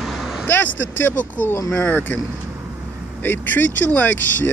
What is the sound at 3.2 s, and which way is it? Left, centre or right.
Speech, left.